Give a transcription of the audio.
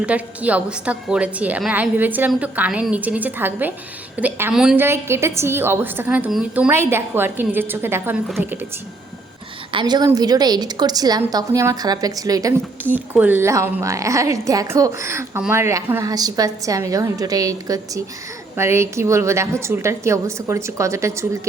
চুলটার কী অবস্থা করেছি। মানে আমি ভেবেছিলাম একটু কানের নিচে নিচে থাকবে, কিন্তু এমন জায়গায় কেটেছি অবস্থাখানে তোমরাই দেখো আর কি, নিজের চোখে দেখো আমি কোথায় কেটেছি। আমি যখন ভিডিওটা এডিট করছিলাম তখনই আমার খারাপ লাগছিলো, এটা আমি কী করলাম। আর দেখো আমার এখনও হাসি পাচ্ছে আমি যখন ভিডিওটা এডিট করছি। মানে কী বলবো, দেখো চুলটার কী অবস্থা করেছি, কতটা চুল।